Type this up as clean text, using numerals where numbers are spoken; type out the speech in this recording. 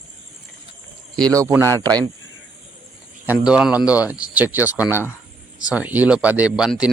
ఈలోపు నా ట్రైన్ ఎంత దూరంలో ఉందో చెక్ చేసుకున్నా. సో ఈలోపు అది బన్ తిని.